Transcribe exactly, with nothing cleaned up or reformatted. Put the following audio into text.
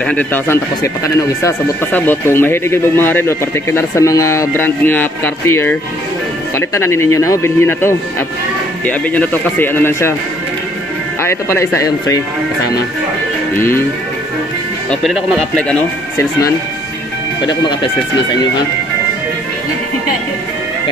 three hundred thousand tapos kay pakanan og isa sabot pasabot kung mahilig gyud mga relo, particular sa mga brand nga Cartier, palitan na ninyo na, oh, bilhin niyo na to. Uh, iabi niyo na to kasi ano lang siya. Ah, ito pala isa yung free kasama. Hmm. Oh, pwede na ako mag-apply ano, salesman. Pwede ako mag-apply salesman sa inyo ha.